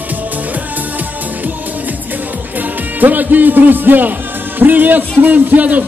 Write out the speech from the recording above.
Дорогие друзья, приветствуем дедов.